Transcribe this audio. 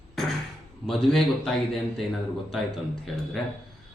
ಮದುವೆ ಗೊತ್ತಾಗಿದೆ ಅಂತ ಏನಾದರೂ ಗೊತ್ತಾಯಿತು ಅಂತ ಹೇಳಿದ್ರೆ.